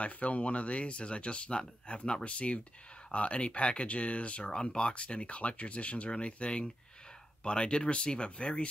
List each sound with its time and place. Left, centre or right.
0.0 s speech: left
4.4 s speech: left
4.9 s speech: left